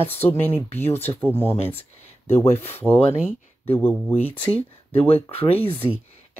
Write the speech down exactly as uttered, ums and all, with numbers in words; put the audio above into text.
So many beautiful moments. They were funny, they were witty, they were crazy.